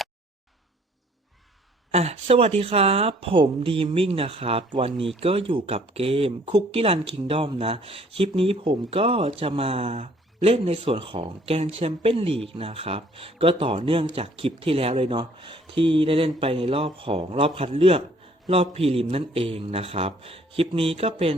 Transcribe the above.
อ่ะสวัสดีครับ ผมดีมมิ่งนะครับ วันนี้ก็อยู่กับเกม Cookie Run Kingdom นะ คลิปนี้ผมก็จะมาเล่นในส่วนของ Grand Champion League นะครับ ก็ต่อเนื่องจากคลิปที่แล้วเลยเนาะที่ได้เล่นไปในรอบของรอบคัดเลือกรอบ prelim นั่นเองนะครับ คลิปนี้ก็เป็น